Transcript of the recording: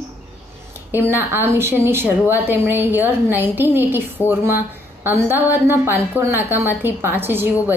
એમના આ મિશનની શરૂઆત એમણે યર 1984માં અમદાવાદના પાનકોર નાકામાંથી પાંચ જીવો.